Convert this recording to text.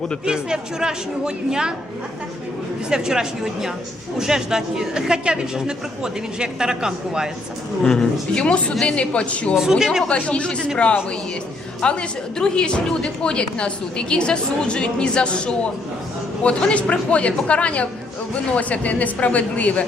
Після вчорашнього дня вже ждать, хоча він же ж не приходить, він же як таракан ховається. Йому суди не по чому, у нього Суди не по чому, важніші люди не по справи є. Але ж другі ж люди ходять на суд, яких засуджують ні за що. От вони ж приходять, покарання виносять несправедливе.